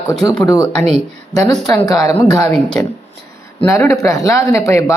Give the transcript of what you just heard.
చూపుడు అని ధనుష్టంకారము గావించెను. నరుడు ప్రహ్లాదునిపై.